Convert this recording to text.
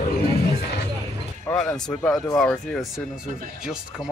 Alright then, so we better do our review as soon as we've just come